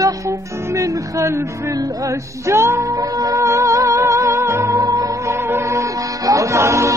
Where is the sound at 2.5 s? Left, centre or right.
Right.